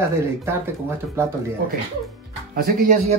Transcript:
Deleitarte con este plato el día de hoy. Así que ya.